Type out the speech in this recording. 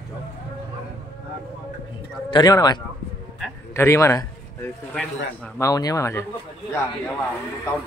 Dari mana, Mas? Dari mana? Dari Mau nyewa, Mas, ya? Ya, nyewa untuk tahun.